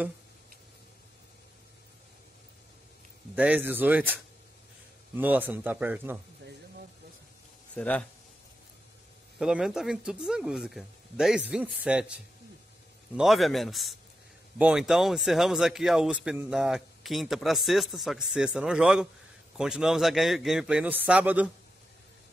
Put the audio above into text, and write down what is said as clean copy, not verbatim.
10, 18. Nossa, não tá perto não. 10, 19, poxa. Será? Pelo menos tá vindo tudo Zanguzzi, cara. 10, 27. 9 a menos. Bom, então encerramos aqui a USP na quinta pra sexta, só que sexta não jogo. Continuamos a gameplay no sábado.